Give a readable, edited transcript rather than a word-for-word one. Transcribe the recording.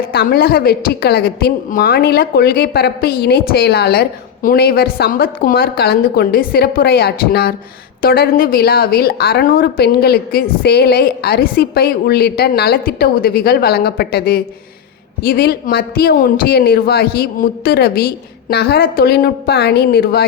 தமிழக வெற்றிக் கழகத்தின் மாநில கொள்கை பரப்பு இணைச் செயலாளர் முனைவர் சம்பத்குமார் கலந்து கொண்டு சிறப்புரையாற்றினார். தொடர்ந்து விழாவில் 600 பெண்களுக்கு சேலை, அரிசி பை உள்ளிட்ட நலத்திட்ட உதவிகள் வழங்கப்பட்டது. இதில் மத்திய ஒன்றிய நிர்வாகி முத்துரவி, நகர தொழில்நுட்ப அணி நிர்வாகி.